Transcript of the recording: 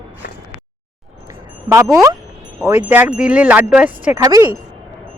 বাবু, ওই দেখ দিল্লি লাড্ডু এসছে, খাবি?